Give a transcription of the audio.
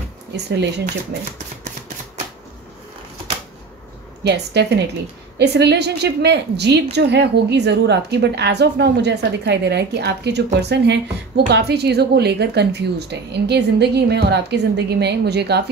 इस रिलेशनशिप में। Yes, definitely इस रिलेशनशिप में जीत जो है होगी ज़रूर आपकी, but as of now मुझे ऐसा दिखाई दे रहा है कि आपके जो पर्सन हैं वो काफ़ी चीज़ों को लेकर कंफ्यूज्ड है। इनके ज़िंदगी में और आपकी ज़िंदगी में मुझे काफ़ी